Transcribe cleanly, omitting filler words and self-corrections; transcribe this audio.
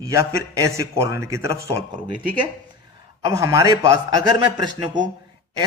या फिर ऐसे कॉर्नर की तरफ सॉल्व करोगे, ठीक है। अब हमारे पास अगर मैं प्रश्न को